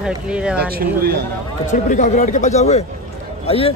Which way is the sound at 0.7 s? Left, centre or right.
Right.